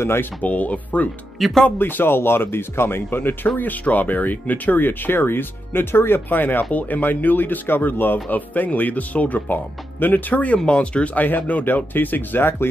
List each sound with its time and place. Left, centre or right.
0.0 s speech: left
0.4 s speech: left
1.4 s speech: centre
1.8 s speech: left
11.2 s speech: left